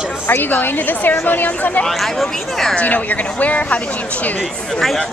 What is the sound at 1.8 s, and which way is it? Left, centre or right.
Speech, centre.